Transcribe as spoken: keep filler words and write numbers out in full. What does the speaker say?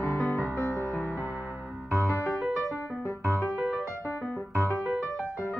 (no speech)